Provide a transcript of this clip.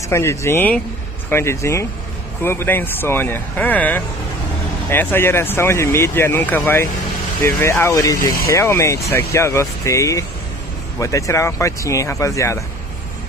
Escondidinho, escondidinho, Clube da Insônia. Ah, essa geração de mídia nunca vai viver a origem. Realmente, isso aqui, ó, gostei. Vou até tirar uma fotinha, hein, rapaziada.